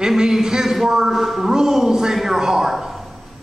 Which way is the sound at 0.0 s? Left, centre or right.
Centre.